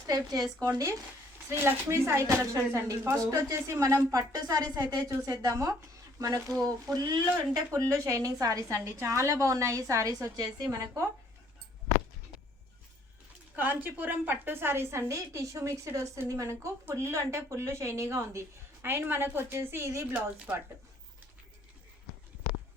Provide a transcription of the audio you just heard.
Subscribe చేసుకోండి. Shri Lakshmi Sai collections అండి. First వచ్చేసి మనం పట్టు సారీస్ అయితే చూసేద్దాము. మనకు ఫుల్ అంటే ఫుల్ షైనింగ్ సారీస్ అండి. చాలా బాగున్నాయి సారీస్ వచ్చేసి. మనకు కాంచీపురం పట్టు సారీస్ అండి. టిష్యూ మిక్స్డ్ వస్తుంది మనకు. ఫుల్ అంటే ఫుల్ షైనీగా ఉంది. అండ్ మనకు వచ్చేసి ఇది బ్లౌజ్ పార్ట్.